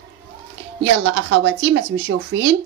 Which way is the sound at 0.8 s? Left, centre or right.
Right.